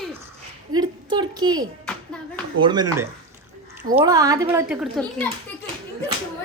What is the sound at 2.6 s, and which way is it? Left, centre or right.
A child's voice, centre.